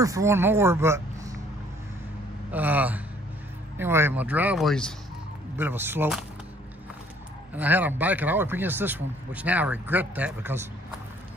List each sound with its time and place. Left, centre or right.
0.0 s speech: centre
2.5 s speech: centre
7.5 s speech: centre